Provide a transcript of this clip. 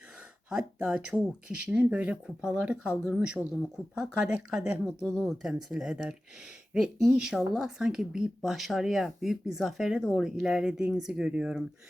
Hatta çoğu kişinin böyle kupaları kaldırmış olduğunu, kupa kadeh kadeh mutluluğu temsil eder. Ve inşallah sanki bir başarıya, büyük bir zafere doğru ilerlediğinizi görüyorum.